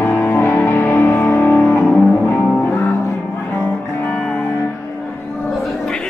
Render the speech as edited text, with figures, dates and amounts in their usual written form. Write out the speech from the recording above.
(no speech)